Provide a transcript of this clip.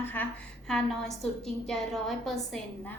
นะคะฮานอยสุดจริงใจ100%นะ